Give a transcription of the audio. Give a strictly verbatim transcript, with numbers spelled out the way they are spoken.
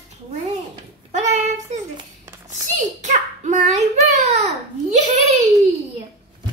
Playing. But I have scissors. She cut my rug! Yay!